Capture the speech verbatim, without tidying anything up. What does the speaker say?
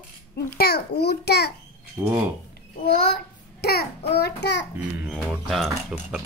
ಟ ಊಟ. ಓ. ಓಟ ಓಟ. ಹ್ಮ್, ಓಟ. ಸೂಪರ್.